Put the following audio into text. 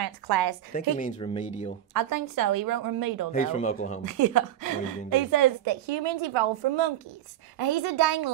Class. I think he means remedial. I think so. He wrote remedial, though. He's from Oklahoma. Yeah. He says that humans evolved from monkeys. And he's a dang